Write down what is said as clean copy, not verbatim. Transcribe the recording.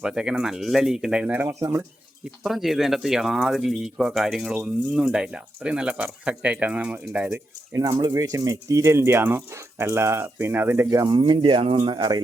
അപ്പോഴത്തേക്കിനെ നല്ല ലീക്ക് ഉണ്ടായിരുന്നു. നേരെ മറിച്ച് നമ്മൾ ഇപ്പുറം ചെയ്തതിന്റെ അകത്ത് യാതൊരു ലീക്കോ കാര്യങ്ങളോ ഒന്നും ഉണ്ടായില്ല. അത്രയും നല്ല പെർഫെക്റ്റ് ആയിട്ടാണ് നമ്മൾ ഉണ്ടായത്. ഇനി നമ്മൾ ഉപയോഗിച്ച മെറ്റീരിയലിന്റെ ആണോ അല്ല പിന്നെ അതിന്റെ ഗമ്മിന്റെ ആണോ എന്ന് അറിയില്ല.